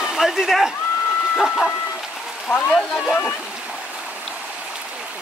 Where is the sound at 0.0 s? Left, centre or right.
Centre.